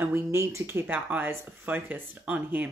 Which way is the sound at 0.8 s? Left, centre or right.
Right.